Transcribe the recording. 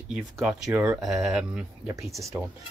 You've got your pizza stone.